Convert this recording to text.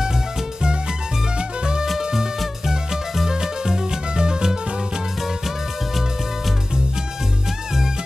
(no speech)